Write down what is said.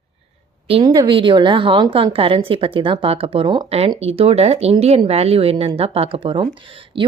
இந்த வீடியோவில் Hong Kong currency பற்றி தான் பார்க்க போகிறோம். அண்ட் இதோட இந்தியன் வேல்யூ என்னன்னு தான் பார்க்க போகிறோம்.